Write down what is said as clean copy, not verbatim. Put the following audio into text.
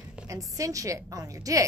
and cinch it on your dick.